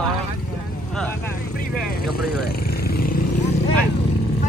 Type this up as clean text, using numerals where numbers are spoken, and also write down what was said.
Kepriwe?